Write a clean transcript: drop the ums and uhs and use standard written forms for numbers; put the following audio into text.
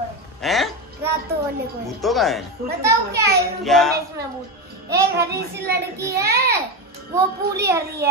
हैं? रात होने को। भूतों का है? बताओ क्या है क्या? इसमें भूत? एक हरी सी लड़की है, वो पूरी हरी है।